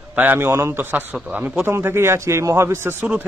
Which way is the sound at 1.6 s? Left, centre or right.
Right.